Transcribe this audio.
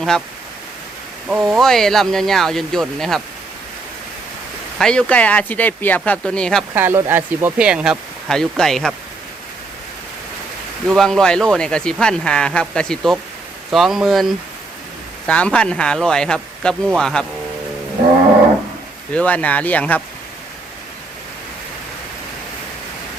ครับ โอ้ยลำยาวๆย่นๆนะครับ ใครอยู่ใกล้อาจสิได้เปรียบครับตัวนี้ครับค่ารถอาจสิบ่แพงครับใครอยู่ใกล้ครับ อยู่บาง100 โลเนี่ยกสิ1,500ครับกสิตก23,500ครับ กับงัวครับ หรือว่าหนาเลี้ยงครับ